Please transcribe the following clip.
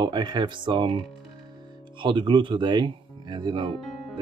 I have some hot glue today, and you know,